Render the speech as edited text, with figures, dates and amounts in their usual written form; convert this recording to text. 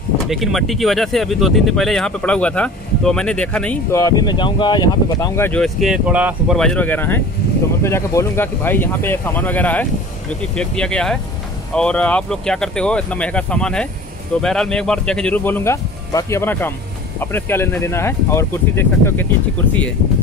लेकिन मट्टी की वजह से अभी 2-3 दिन पहले यहाँ पे पड़ा हुआ था तो मैंने देखा नहीं। तो अभी मैं जाऊँगा यहाँ पे बताऊँगा जो इसके थोड़ा सुपरवाइज़र वगैरह हैं, तो मैं उनको जाके बोलूँगा कि भाई यहाँ पे सामान वगैरह है जो कि फेंक दिया गया है और आप लोग क्या करते हो, इतना महंगा सामान है। तो बहरहाल मैं एक बार जाके ज़रूर बोलूँगा, बाकी अपना काम अपने से क्या लेने देना है। और कुर्सी देख सकते हो कितनी अच्छी कुर्सी है।